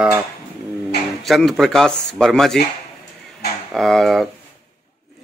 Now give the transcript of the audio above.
Chandra Prakash Verma ji.